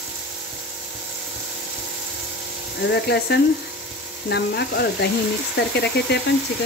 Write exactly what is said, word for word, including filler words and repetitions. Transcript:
अदरक लहसुन, नमक और दही मिक्स करके रखे थे अपन चिकन।